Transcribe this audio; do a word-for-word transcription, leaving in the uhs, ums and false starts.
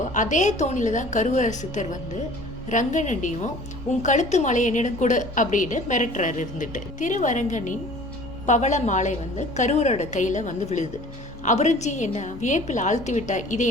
அதே தோணில தான் கருவூர சித்தர் வந்து ரங்கனடியும் உன் கழுத்து மாலை என்னிடம் கொடு அப்படின்னு மிரட்டுறாரு இருந்துட்டு. திருவரங்கனின் பவள மாலை வந்து கருவூரோட கையில வந்து விழுது. அபரஞ்சி என்ன வியப்பில் ஆழ்த்தி விட்டாய், இதை.